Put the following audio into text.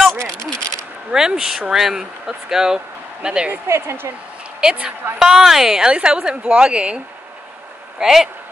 Rim. Rim shrim. Let's go. Mother. Please pay attention. It's fine. At least I wasn't vlogging. Right?